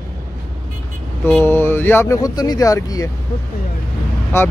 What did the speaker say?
तो ये आपने खुद तो नहीं तैयार की है? खुद तैयार की। आप।